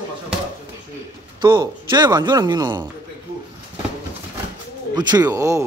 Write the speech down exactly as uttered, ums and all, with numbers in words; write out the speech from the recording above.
또, 잽 안 좋나, 니는? 그렇지, 어.